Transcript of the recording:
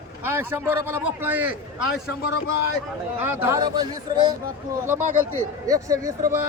आहे 100 रुपयाला भोपळा आहे. आहे 100 रुपये, 10 रुपये, 20 रुपये तुला मागेल ते 120 रुपये.